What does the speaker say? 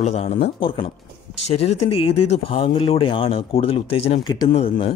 ഉള്ളതാണെന്ന് ഓർക്കണം. ശരീരത്തിന്റെ ഏതേത് ഭാഗങ്ങളിലൂടെയാണ് കൂടുതൽ ഉത്തേജനം കിട്ടുന്നതെന്ന്